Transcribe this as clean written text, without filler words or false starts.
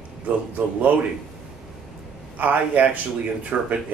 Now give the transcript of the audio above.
The loading, I actually interpret